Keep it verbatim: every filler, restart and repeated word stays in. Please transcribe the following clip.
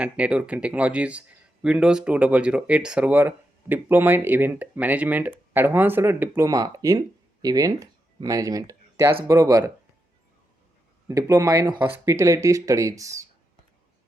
And Networking Technologies, Windows two double zero eight Server, Diploma in Event Management, Advanced Diploma in Event Management, त्याचबरोबर diploma in hospitality studies.